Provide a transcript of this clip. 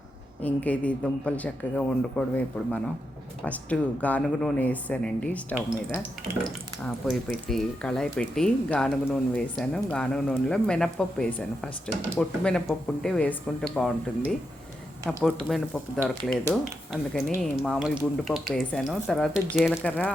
ఇంక ఇది దుంపలు చక్కగా వండుకోవడమే. ఇప్పుడు మనం ఫస్ట్ గానుగ నూనె వేసానండి స్టవ్ మీద. పొయ్యి పెట్టి కళాయి పెట్టి గానుగ నూనె వేసాను. గానుగ నూనెలో మినప్పప్పు వేసాను. ఫస్ట్ పొట్టు మినపప్పు ఉంటే వేసుకుంటే బాగుంటుంది. ఆ పొట్టు మినపప్పు దొరకలేదు, అందుకని మామూలు గుండు పప్పు వేసాను. తర్వాత జీలకర్ర.